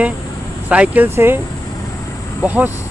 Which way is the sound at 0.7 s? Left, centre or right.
Centre.